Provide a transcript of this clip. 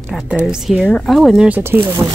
Got those here. Oh, and there's a Taylor one.